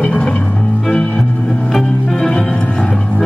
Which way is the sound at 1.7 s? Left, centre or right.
Centre.